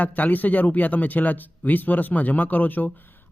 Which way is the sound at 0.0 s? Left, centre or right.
Left.